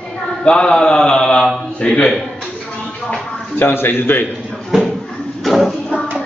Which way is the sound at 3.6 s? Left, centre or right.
Left.